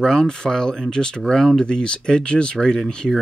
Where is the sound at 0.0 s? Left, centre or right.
Centre.